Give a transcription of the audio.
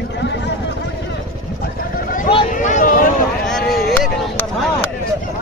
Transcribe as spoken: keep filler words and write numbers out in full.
अरे एक नंबर.